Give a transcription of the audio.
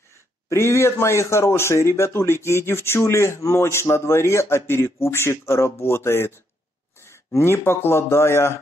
Привет, мои хорошие ребятулики и девчули. Ночь на дворе, а перекупщик работает, не покладая.